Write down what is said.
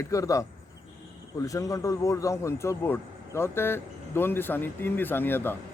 करता. Pollution control board जावं खंयचो बोर्ड जावं, ते 2 दिसांनी, 3 दिसांनी येता.